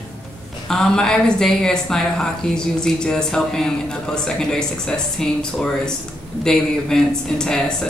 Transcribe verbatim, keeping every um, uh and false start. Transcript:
Um, my average day here at Snyder Hockey is usually just helping the post-secondary success team towards daily events and tasks.